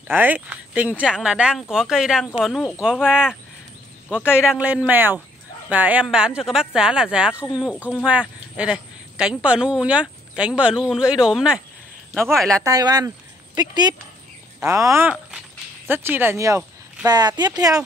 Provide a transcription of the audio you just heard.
Đấy, tình trạng là đang có cây, đang có nụ, có hoa, có cây đang lên mèo. Và em bán cho các bác giá là giá không nụ không hoa. Đây này, cánh blue nhá, cánh blue lưỡi đốm này. Nó gọi là Taiwan Big Tip. Đó, rất chi là nhiều. Và tiếp theo.